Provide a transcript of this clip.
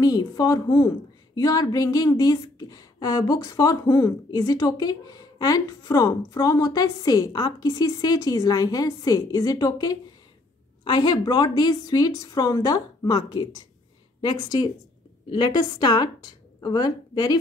Me, for whom you are bringing these books, for whom, is it okay? And from, from होता है से, आप किसी से चीज़ लाए हैं से, is it okay? I have brought these sweets from the market. Next is, let us start our very